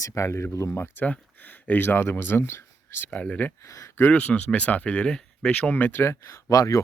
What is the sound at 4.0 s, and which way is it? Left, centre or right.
Speech, centre.